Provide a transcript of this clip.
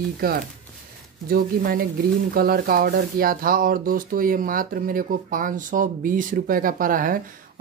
Speaker, जो कि मैंने ग्रीन कलर का ऑर्डर किया था। और दोस्तों ये मात्र मेरे को 520 रुपये का पड़ा है।